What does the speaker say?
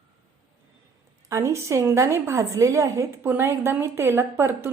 आणि शेंगदाणे भाजलेले आहेत. पुन्हा एकदा मी तेलात परतून.